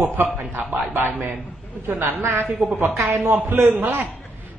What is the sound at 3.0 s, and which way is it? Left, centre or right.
Speech, right.